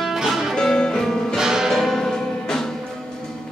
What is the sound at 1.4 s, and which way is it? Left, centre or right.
Music, centre.